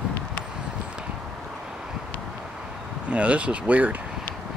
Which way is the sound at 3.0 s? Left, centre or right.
Right.